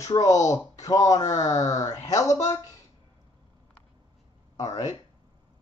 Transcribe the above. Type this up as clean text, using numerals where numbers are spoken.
Central, Connor Hellebuyck. All right.